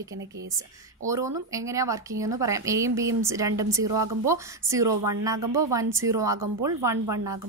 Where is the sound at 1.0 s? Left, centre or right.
Centre.